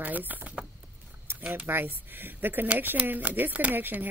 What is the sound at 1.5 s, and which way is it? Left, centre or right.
Speech, right.